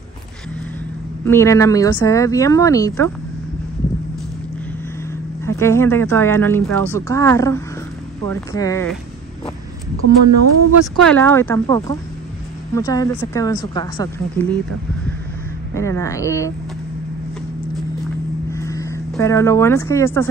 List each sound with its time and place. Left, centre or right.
1.2 s speech: centre
5.4 s speech: centre
10.0 s a woman's voice: right
11.1 s speech: centre
15.7 s speech: centre
18.5 s speech: centre